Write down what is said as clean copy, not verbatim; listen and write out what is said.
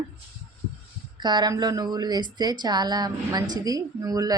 కారంలో నువ్వులు వేస్తే చాలా మంచిది. నువ్వుల్లో.